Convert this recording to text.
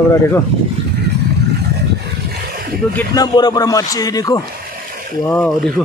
बड़ा देखो, देखो कितना बड़ा बड़ा मच्छी है, देखो। वाह, देखो।